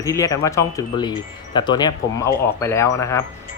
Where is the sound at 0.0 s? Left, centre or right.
Centre.